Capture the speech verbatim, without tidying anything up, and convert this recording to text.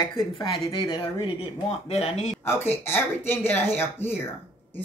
I couldn't find today that I really didn't want, that I need. Okay, everything that I have here is